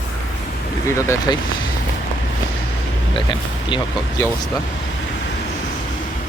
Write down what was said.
ভিডিওটা দেখাই, দেখেন কি অবস্থা।